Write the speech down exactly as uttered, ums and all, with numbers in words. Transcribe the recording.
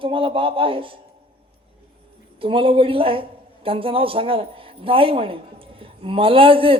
तुम्हाला बाप आहेस, तुम्हाला वडील आहे, त्यांचं नाव सांगा ना. नाही म्हणे, मला जे.